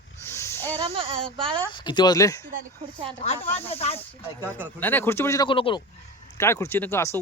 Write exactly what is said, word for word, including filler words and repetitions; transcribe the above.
ए रमा बाळा. किती वाजले? खुर्ची आण रे. आठ वाजले, आठ. नाही नाही, खुर्ची खुर्ची नको नको नको. काय खुर्ची नको असं.